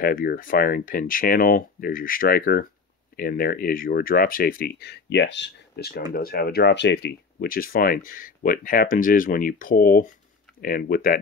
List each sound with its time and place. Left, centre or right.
0.0 s speech: left